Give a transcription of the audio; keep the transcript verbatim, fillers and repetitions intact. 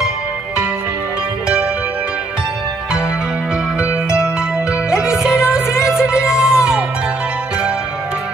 Let me see those hands in the air.